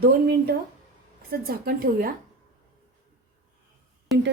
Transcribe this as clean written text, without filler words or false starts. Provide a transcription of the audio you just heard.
2 मिनटं असं झाकण ठेवूया. मिनटं.